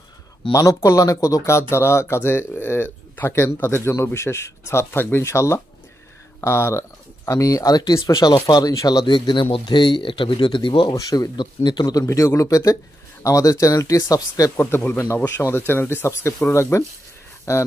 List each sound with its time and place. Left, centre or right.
0.5 s speech: left
11.0 s speech: left
11.3 s speech: left
14.8 s speech: left